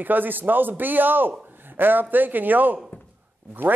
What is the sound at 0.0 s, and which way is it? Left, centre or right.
A man's voice, right.